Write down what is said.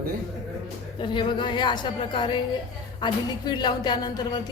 तर हे बघा, हे अशा प्रकारे आधी लिक्विड लावून त्यानंतर वरती.